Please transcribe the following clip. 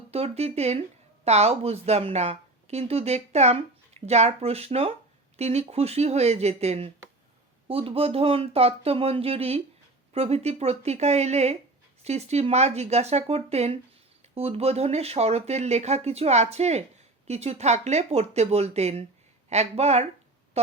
উত্তর দিতেন তাও বুঝতাম না, কিন্তু দেখতাম যার প্রশ্ন তিনি খুশি হয়ে যেতেন। উদ্বোধন, তত্ত্বমঞ্জুরি প্রভৃতি পত্রিকা এলে শ্রী শ্রী মা জিজ্ঞাসা করতেন, উদ্বোধনে শরতের লেখা কিছু আছে? কিছু থাকলে পড়তে বলতেন। একবার।